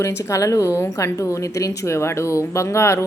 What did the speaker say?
గురించి కలలు కంటూ నిద్రించేవాడు. బంగారు.